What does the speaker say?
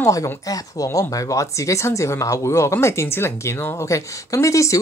我係用 app 喎，我唔係話自己親自去馬會喎，咁咪電子零件咯。OK，咁呢啲小。